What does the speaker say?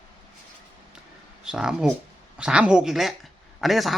36 36อีกแล้ว อันนี้